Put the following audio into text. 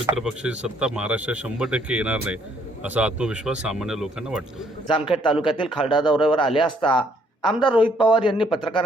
मित्रपक्षाची सत्ता महाराष्ट्रात 100% येणार नाही, असा आत्मविश्वास सामान्य लोकांना वाटतो. जामखेड तालुक्यातील खर्डा दौऱ्यावर आले असता आमदार रोहित पवार यांनी पत्रकार.